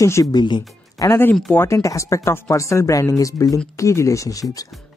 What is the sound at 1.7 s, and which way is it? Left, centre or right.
Speech, left.